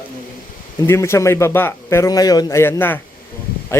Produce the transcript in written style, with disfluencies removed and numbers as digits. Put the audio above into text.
Hindi mo siya maibaba. Pero ngayon, ayan na.